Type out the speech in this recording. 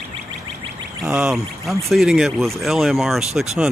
I'm feeding it with LMR 600.